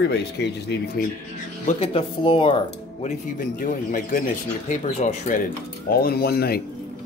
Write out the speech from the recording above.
Everybody's cages need to be cleaned. Look at the floor. What have you been doing? My goodness, and your paper's all shredded. All in one night.